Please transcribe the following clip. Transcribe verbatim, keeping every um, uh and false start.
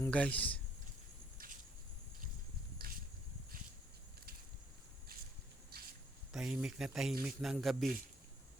Guys. Tahimik na tahimik na ang gabi.